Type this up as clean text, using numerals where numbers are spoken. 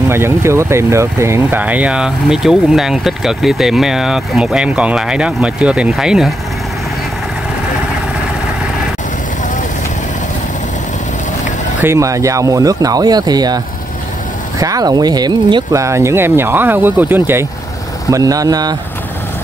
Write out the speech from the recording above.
Mà vẫn chưa có tìm được. Thì hiện tại mấy chú cũng đang tích cực đi tìm một em còn lại đó mà chưa tìm thấy nữa. Khi mà vào mùa nước nổi thì khá là nguy hiểm, nhất là những em nhỏ ha quý cô chú anh chị. Mình nên